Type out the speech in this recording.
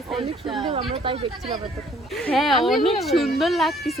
অনেক সুন্দর, আমরা তাই দেখছিলাম এতক্ষণ। হ্যাঁ, অনেক সুন্দর লাগতেছে।